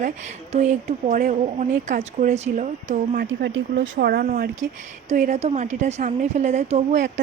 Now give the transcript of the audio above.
তো একটু পরে ও অনেক কাজ করেছিল, তো মাটি ফাটিগুলো সরানো আর কি। তো এরা তো মাটিটা সামনে ফেলে দেয়, তবুও একটা।